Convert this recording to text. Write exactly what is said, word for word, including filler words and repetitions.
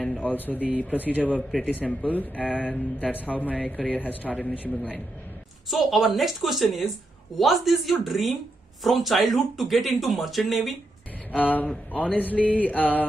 And also the procedure were pretty simple, and that's how my career has started in shipping line. So our next question is, was this your dream from childhood to get into merchant navy? Um, honestly, uh,